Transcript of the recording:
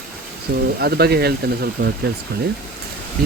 So ಅದ್ರ ಬಗ್ಗೆ ಹೇಳ್ತೇನೆ, ಸ್ವಲ್ಪ ಕೇಳಿಸ್ಕೊಳ್ಳಿ.